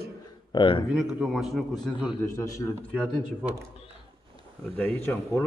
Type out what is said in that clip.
Aia. Vine câte o mașină cu senzor de ăștia și fii atent ce fac. De aici încolo.